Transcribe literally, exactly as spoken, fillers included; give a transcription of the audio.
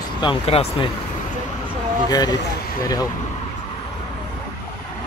Там красный горит, горел.